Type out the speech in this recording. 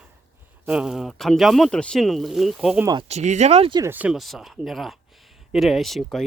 감자몬트로 심는 고구마 지기자갈지를 심었어. 내가 이래 심고.